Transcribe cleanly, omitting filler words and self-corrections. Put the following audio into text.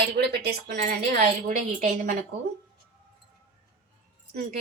Oil కూడా పెట్టేసుకున్నానండి. Oil కూడా heat అయింది మనకు. ఇంకా.